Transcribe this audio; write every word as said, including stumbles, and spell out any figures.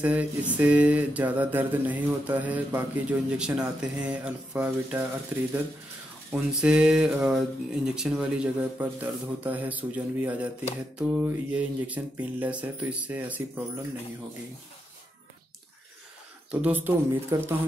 है, इससे ज़्यादा दर्द नहीं होता है। बाकी जो इंजेक्शन आते हैं अल्फा विटा अर्थरीदर, उनसे इंजेक्शन वाली जगह पर दर्द होता है, सूजन भी आ जाती है। तो ये इंजेक्शन पेनलेस है, तो इससे ऐसी प्रॉब्लम नहीं होगी। तो दोस्तों उम्मीद करता हूँ।